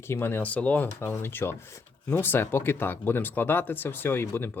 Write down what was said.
Який в мене осцилограф, але нічого. Ну все, поки так. Будемо складати це все і будемо.